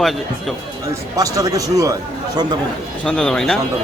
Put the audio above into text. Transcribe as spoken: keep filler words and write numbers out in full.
পাঁচটা থেকে শুরু হয়, সন্ধ্যা পর্যন্ত। সন্ধ্যা ভাই না? সন্ধ্যা।